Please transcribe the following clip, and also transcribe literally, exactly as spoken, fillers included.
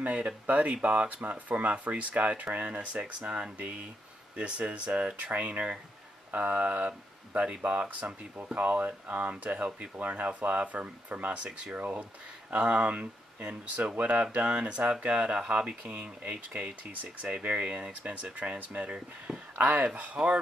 Made a buddy box for my FrSky Taranis X nine D. This is a trainer uh, buddy box, some people call it, um, to help people learn how to fly for, for my six-year-old. Um, and so what I've done is I've got a Hobby King H K T six A, very inexpensive transmitter. I have hard